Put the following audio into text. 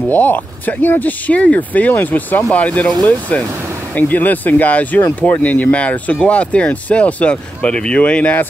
Walk. You know, just share your feelings with somebody that'll listen. And listen, guys, you're important and you matter. So go out there and sell something. But if you ain't asking